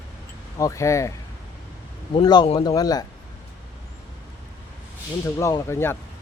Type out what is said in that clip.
โอเค หมุนร่องมันตรงนั้นแหละ หมุนถึงร่องแล้วก็ยัด